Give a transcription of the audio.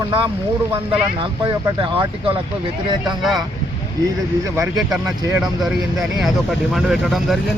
341 ఆర్టికల్కు వ్యతిరేకంగా ఇది వర్గీకరణ చేయడం జరిగిందని అదొక డిమాండ్ పెట్టడం జరిగింది.